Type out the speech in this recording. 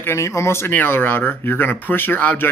Almost any other router, you're going to push your object